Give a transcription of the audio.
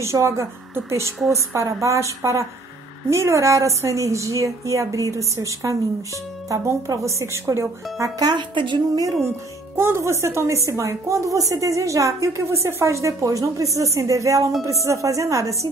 Joga do pescoço para baixo para melhorar a sua energia e abrir os seus caminhos, tá bom? Para você que escolheu a carta de número 1. Quando você toma esse banho? Quando você desejar. E o que você faz depois? Não precisa acender vela, não precisa fazer nada.